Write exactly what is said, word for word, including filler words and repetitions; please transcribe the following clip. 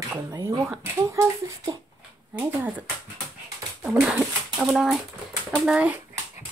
くんの夕ご飯。はい、ハウスして。はい、上手。危ない、危ない、危ない。